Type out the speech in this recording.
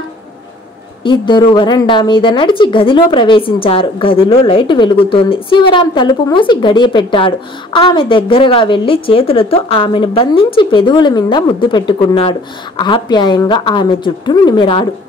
ఇద్దరు వరండా మీద నడిచి గదిలో ప్రవేశించారు. గదిలో లైటు వెలుగుతోంది. శివరాం తలుపు మూసి గడియ పెట్టాడు. ఆమె దగ్గరగా వెళ్లి చేతులతో ఆమెను బంధించి పెదవుల మీద ముద్దు పెట్టుకున్నాడు. ఆప్యాయంగా ఆమె జుట్టును నిమిరాడు.